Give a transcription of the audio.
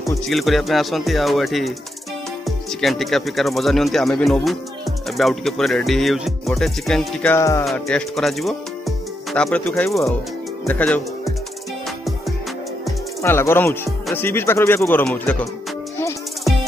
Chill କରିବା ପାଇଁ ଆସନ୍ତି ଆଉ ଏଠି ଚିକେନ ଟିକା ଫିକାର ମଜା ନିଅନ୍ତି। ଆମେ ବି ନେବୁ ଏବେ, ଆଉ ଟିକେ ପରେ ରେଡ଼ି ହେଇଯାଉଛି। ଗୋଟେ ଚିକେନ ଟିକା ଟେଷ୍ଟ କରାଯିବ, ତାପରେ ତୁ ଖାଇବୁ। ଆଉ ଦେଖାଯାଉ କଣ ହେଲା। ଗରମ ହଉଛି, ସି ବିଚ୍ ପାଖରେ ବି ୟାକୁ ଗରମ ହଉଛି ଦେଖ।